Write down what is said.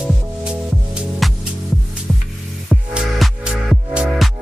(no speech)